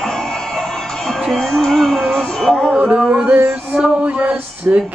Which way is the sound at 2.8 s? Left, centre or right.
Right.